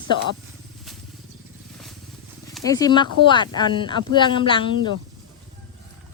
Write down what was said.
สอบ ยังสิมาขวดเอาเพื่องกำลังอยู่